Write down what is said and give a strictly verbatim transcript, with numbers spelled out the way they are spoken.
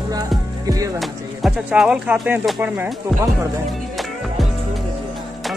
पूरा क्लियर रहना चाहिए। अच्छा, चावल खाते हैं दोपहर में तो बंद कर दें।